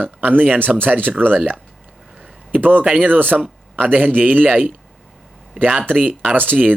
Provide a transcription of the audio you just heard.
അന്ന് ഞാൻ സംസാരിച്ചിട്ടുള്ളതല്ല. ഇപ്പോൾ കഴിഞ്ഞ ദിവസം അദ്ദേഹം ജയിലിലായി, രാത്രി അറസ്റ്റ് ചെയ്തു.